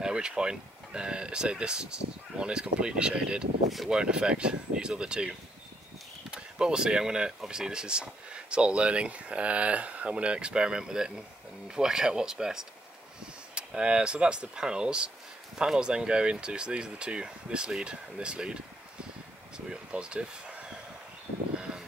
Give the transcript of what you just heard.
At which point, say this one is completely shaded, it won't affect these other two. But we'll see. I'm gonna, obviously it's all learning. I'm gonna experiment with it and work out what's best. So that's the panels. The panels then go into, so these are the two, this lead and this lead. So we got the positive and